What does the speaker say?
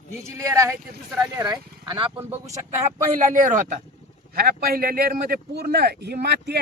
ही जी layer आहे ते दुसरा लेअर आहे आणि आपण बघू शकता हा पहिला लेअर होता. ह्या पहिल्या लेअर मध्ये पूर्ण ही माती.